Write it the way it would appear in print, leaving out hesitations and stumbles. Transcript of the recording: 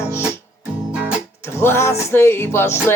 Ти власний пожнеш.